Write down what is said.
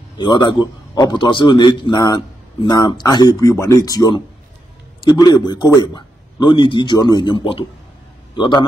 Ịghọtago? Ọ pụta ọsị na aha ebu ịgba na-eti ọnụ, iburu ịgba ịkụwa ịgba na onye iji ọnụ enye mkpọtụ. Ịghọta?